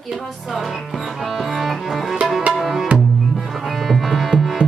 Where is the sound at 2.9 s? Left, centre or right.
Centre.